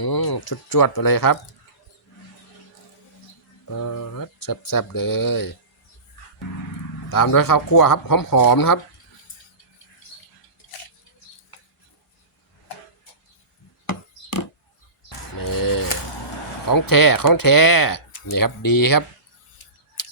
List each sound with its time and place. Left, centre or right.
0.0 s speech: left
3.7 s speech: left
7.1 s speech: left
15.4 s a sound: left
16.6 s speech: left